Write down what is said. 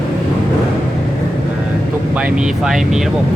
ทุกใบมีไฟมีระบบ